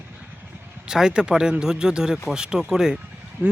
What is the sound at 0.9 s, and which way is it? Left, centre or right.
Speech, centre.